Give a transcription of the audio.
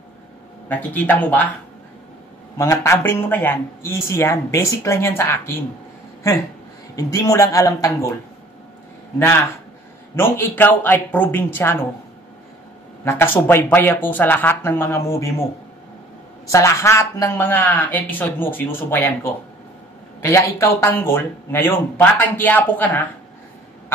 Nakikita mo ba? Mga tumbling mo na yan, easy yan. Basic lang yan sa akin. Hindi mo lang alam, Tanggol, na nung ikaw ay Probinsyano, nakasubaybay ako sa lahat ng mga movie mo. Sa lahat ng mga episode mo, sinusubayan ko. Kaya ikaw, Tanggol, ngayon, Batang Quiapo ka na.